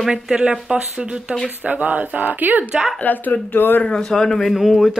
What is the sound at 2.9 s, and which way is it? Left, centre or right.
Speech, left.